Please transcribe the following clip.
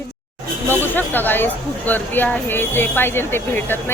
बघू शकता गाईस, खूप गर्दी आहे. जे पाहिजे ते भेटत नाही.